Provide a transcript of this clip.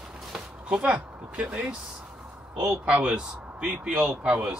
Cover, look at this. Allpowers, BP Allpowers.